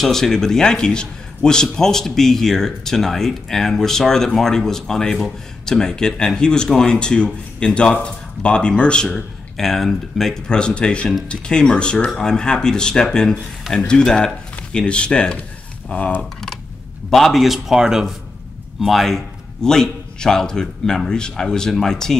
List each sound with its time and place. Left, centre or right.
0.0 s a man's voice: centre; by 16.3 s left
17.1 s a man's voice: centre